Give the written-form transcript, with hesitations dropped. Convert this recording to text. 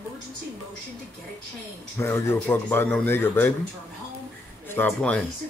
Emergency motion to get it changed. I don't give a fuck about no nigga, baby. Stop playing.